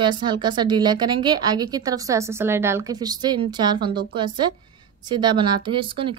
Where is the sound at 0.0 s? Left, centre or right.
Centre.